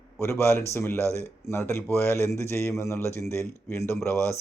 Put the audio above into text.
ഒരു ബാലൻസുമില്ലാതെ നാട്ടിൽ പോയാൽ എന്ത് ചെയ്യുമെന്നുള്ള ചിന്തയിൽ വീണ്ടും പ്രവാസി.